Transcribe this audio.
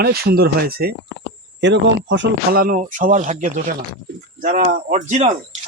অনেক সুন্দর হয়েছে। এরকম ফসল ফলানো সবার ভাগ্যে জোটে না। যারা অরিজিনাল।